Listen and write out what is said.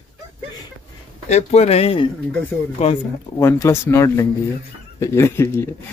एप्पो नहीं, अंकल से कौन सा OnePlus Nord लेंगे ये।